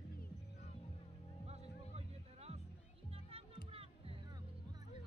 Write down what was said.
Marzej, spokojnie teraz. I na tamtą bramkę.